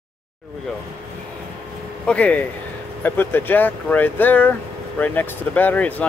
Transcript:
Here we go. Okay, I put the jack right there, right next to the battery. It's not